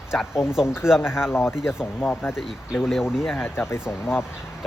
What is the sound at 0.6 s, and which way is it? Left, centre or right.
Speech, left.